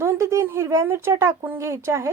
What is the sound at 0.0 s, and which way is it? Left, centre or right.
Speech, right.